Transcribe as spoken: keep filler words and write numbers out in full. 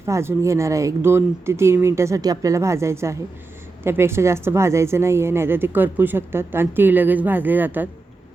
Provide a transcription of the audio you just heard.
भाजून घेणार आहे. एक दोन ते तीन मिनटासाठी आपल्याला भाजायचं आहे, त्यापेक्षा जास्त भाजायचं नाही आहे, नाहीतर ते करपू शकतात आणि तीळ लगेच भाजले जातात.